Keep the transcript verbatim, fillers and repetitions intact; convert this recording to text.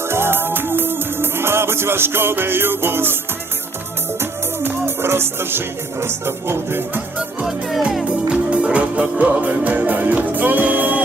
Мабуть, важко нею будь. Просто жити, просто бути. Протоколи не дають.